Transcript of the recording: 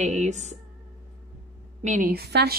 These mini fashion.